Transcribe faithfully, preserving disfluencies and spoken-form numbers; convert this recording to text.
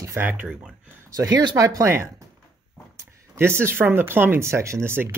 Factory one. So here's my plan. This is from the plumbing section. This is a